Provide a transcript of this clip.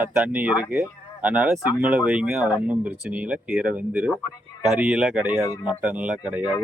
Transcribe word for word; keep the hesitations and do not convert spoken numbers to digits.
தண்ணி இருக்குது. அதனால் சிம்மில் வைங்க, ஒன்றும் பிரச்சனை இல்லை. கீரை வெந்துடும். கறியெல்லாம் கிடையாது, மட்டன்லாம் கிடையாது.